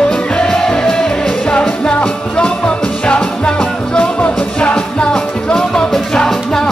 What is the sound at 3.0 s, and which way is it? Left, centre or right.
Music, left.